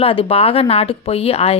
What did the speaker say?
అది బాగా నాటుకుపోయి ఆ